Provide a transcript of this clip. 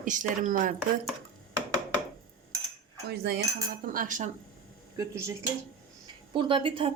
İşlerim vardı. O yüzden yapamadım. Akşam götürecekler. Burada bir